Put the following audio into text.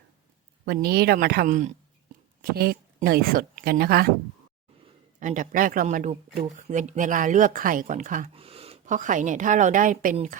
วันนี้เรามาทำ เค้กเนยสดกันนะคะ อันดับแรกเรามาดูเวลาเลือกไข่ก่อนค่ะ เพราะไข่เนี่ยถ้าเราได้เป็น